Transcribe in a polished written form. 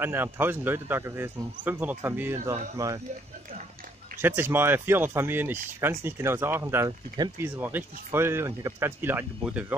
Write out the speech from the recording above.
Annähernd 1000 Leute da gewesen, 500 Familien, sag ich mal. Schätze ich mal 400 Familien, ich kann es nicht genau sagen. Die Campwiese war richtig voll und hier gibt es ganz viele Angebote,